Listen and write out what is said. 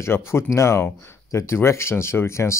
I put now the direction so we can